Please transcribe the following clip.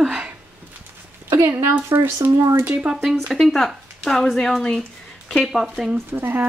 Okay, now for some more J-pop things. I think that was the only K-pop things that I had.